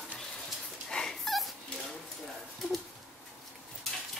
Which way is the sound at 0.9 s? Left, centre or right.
Centre.